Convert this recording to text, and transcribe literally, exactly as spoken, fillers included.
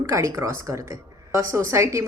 गाडी क्रॉस करते. सोसायटी.